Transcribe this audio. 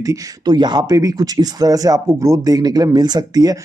थी, तो यहाँ पे भी कुछ इस तरह से आपको ग्रोथ देखने के लिए मिल सकती है।